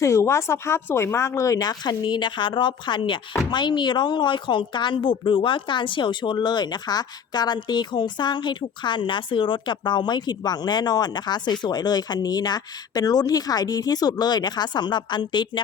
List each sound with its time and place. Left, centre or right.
0.0 s speech: left
3.5 s a woman's voice: left